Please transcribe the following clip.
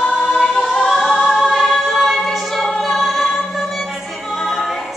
Like a ship blown from its moorings.